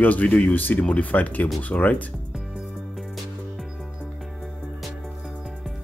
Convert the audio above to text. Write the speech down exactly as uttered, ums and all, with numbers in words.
Previous video, you will see the modified cables. All right.